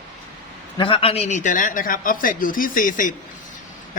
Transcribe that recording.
นะครับอันนี้นี่เจอแล้วนะครับ offset อยู่ที่ 40